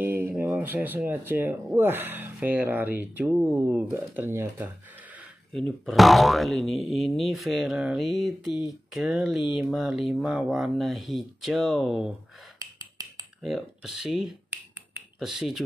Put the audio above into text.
Memang saya sengaja. Wah, Ferrari juga ternyata. Ini berat sekali nih. Ini Ferrari 355 warna hijau. Ayo, besi, besi.